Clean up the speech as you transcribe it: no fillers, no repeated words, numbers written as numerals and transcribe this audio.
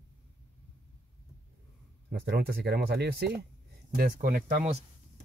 Nos pregunta si queremos salir, sí. Desconectamos.